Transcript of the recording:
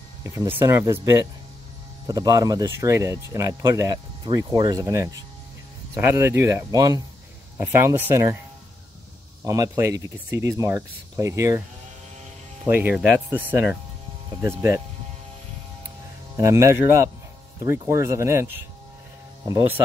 And from the center of this bit to the bottom of this straight edge, and I put it at 3/4 of an inch. So how did I do that? One, I found the center on my plate. If you can see these marks, plate here, plate here, that's the center of this bit. And I measured up 3/4 of an inch on both sides.